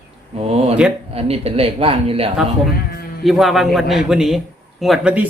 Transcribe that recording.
โอ้ 7 อันนี้เป็นเลขว่างอยู่แล้ว ครับผม อีพ่อว่างวดนี้บ่หนีงวดวันที่